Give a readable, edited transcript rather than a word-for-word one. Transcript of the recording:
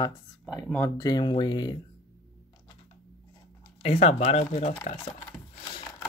Spikemuth Gym with... It's a battle with Oscar, so.